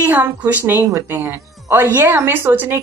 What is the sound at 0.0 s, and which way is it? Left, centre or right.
A woman's voice, right.